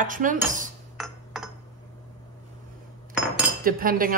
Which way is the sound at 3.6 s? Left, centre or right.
Right.